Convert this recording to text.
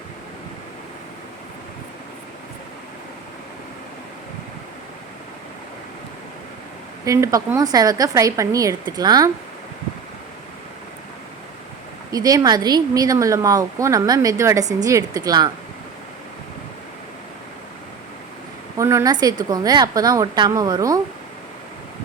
ரெண்டு பக்கமும் செவக்க ஃப்ரை பண்ணி எடுத்துக்கலாம். இதே மாதிரி மீதமுள்ள மாவுக்கும் நம்ம மெதுவடை செஞ்சு எடுத்துக்கலாம். ஒன்று ஒன்றா சேர்த்துக்கோங்க, அப்போ தான் ஒட்டாமல் வரும்.